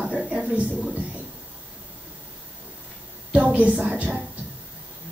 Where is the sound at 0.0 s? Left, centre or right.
Centre.